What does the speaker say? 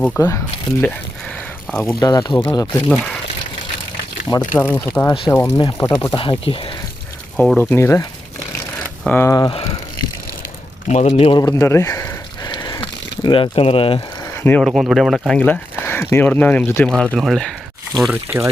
ಹೋಗ್ಬೇಕು ಅಲ್ಲೇ ಆ ಗುಡ್ಡ ದಾಟಿ ಹೋಗಾಗತ್ತೆ. ಇನ್ನು ಮಡ್ತಾರ ಸತಾಶ ಒಮ್ಮೆ ಪಟ ಪಟ ಹಾಕಿ ಹೋಗ್ಬಿಡ್ಬೇಕು ನೀರು. ಮೊದಲು ನೀರು ಹೊಡ್ಬಿಡ್ತೀನಿ ರೀ, ಯಾಕಂದ್ರೆ ನೀರು ಹೊಡ್ಕೊಂತ ವಿಡಿಯೋ ಮಾಡೋಕ್ಕಾಗಿಲ್ಲ. ನೀರು ಹೊಡೆದ್ಮ್ಯಾಗ ನಿಮ್ಮ ಜೊತೆ ಮಾಡ್ತೀನಿ ಒಳ್ಳೆ. ನೋಡಿರಿ ಕೆಳಗೆ.